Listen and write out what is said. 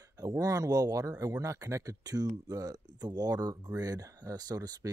We're on well water, and we're not connected to the water grid, so to speak.